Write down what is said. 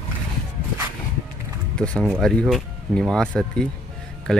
तो संगवारी हो, निवास अति।